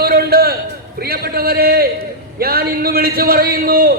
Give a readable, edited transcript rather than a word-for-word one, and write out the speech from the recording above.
പ്രിയപ്പെട്ടവരെ, ഞാൻ ഇന്ന് വിളിച്ചു പറയുന്നു.